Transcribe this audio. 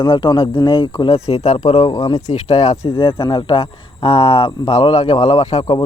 চ্যানেলটা অনেক দিনেই খুলেছি, তারপরেও আমি চেষ্টায় আছি যে চ্যানেলটা ভালো লাগে, ভালোবাসা।